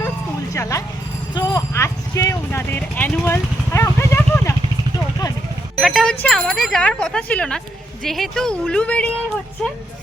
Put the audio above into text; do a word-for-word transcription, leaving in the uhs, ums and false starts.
School চালায়। তো আজকে ওনাদের অ্যানুয়াল, আর আমরা যাবো না তো ওখানে। ব্যাপারটা হচ্ছে আমাদের যাওয়ার কথা ছিল না, যেহেতু উলুবেড়িয়ায় হচ্ছে।